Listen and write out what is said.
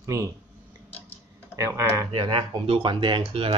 นี่ LR เดี๋ยวนะ ผมดูก่อนแดงคืออะไร